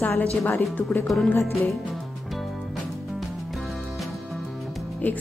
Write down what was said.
आल्याचे बारीक तुकडे करून घातले. एक